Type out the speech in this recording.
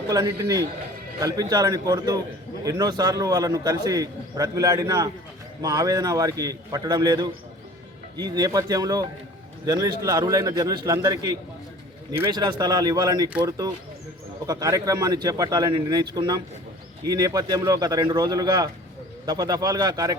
హక్కులన్నింటినీ కల్పించాలని కోరుతూ ఎన్నోసార్లు వాళ్ళను కలిసి బ్రతిమిలాడినా మా ఆవేదన వారికి పట్టడం లేదు. ఈ నేపథ్యంలో అర్హులైన జర్నలిస్టులందరికీ నివేశన స్థలాలు ఇవ్వాలని కోరుతూ ఒక కార్యక్రమాన్ని చేపట్టాలని నిర్ణయించుకున్నాం. ఈ నేపథ్యంలో గత 2 రోజులుగా దఫాదఫాలుగా.